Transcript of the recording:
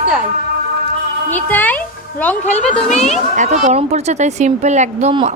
নিতাই রং খেলবে তুমি? এত গরম পড়েছে তাই সিম্পল একদম।